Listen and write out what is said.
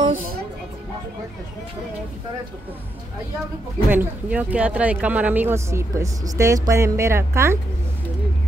Bueno, yo quedo atrás de cámara, amigos, y pues ustedes pueden ver acá.